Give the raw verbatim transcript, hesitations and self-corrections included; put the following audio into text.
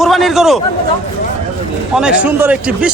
কুরবানির গরু, অনেক সুন্দর একটি।